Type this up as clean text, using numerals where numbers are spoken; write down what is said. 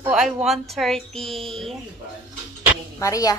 Po ay 1:30. Maria.